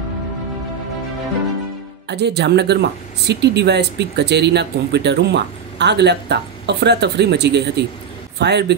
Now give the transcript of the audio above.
આજે જામનગરમાં city DYSP કચેરીના કોમ્પ્યુટર રૂમમાં આગ લાગતા અફરાતફરી મચી ગઈ હતી. ફાયર.